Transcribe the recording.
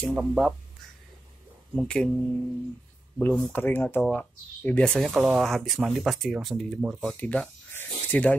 Lembab, mungkin belum kering atau ya biasanya kalau habis mandi pasti langsung dijemur. Kalau tidak, setidaknya.